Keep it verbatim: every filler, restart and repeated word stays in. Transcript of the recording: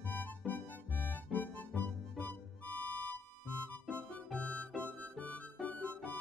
(no speech)